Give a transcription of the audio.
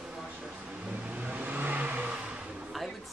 I would.